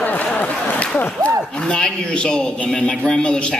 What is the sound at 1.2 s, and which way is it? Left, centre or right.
A man's voice, left.